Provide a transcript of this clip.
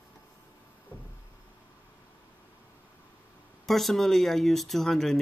Personally, I use 200